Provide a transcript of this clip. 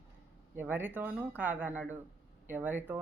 ఎవరితోనూ కాదనడు. ఎవరితో.